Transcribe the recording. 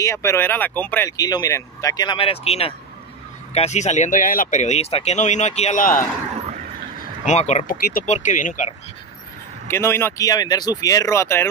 Pero era la compra del kilo, miren, está aquí en la mera esquina, casi saliendo ya de la Periodista. ¿Quién no vino aquí a la...? Vamos a correr poquito porque viene un carro. ¿Quién no vino aquí a vender su fierro, a traer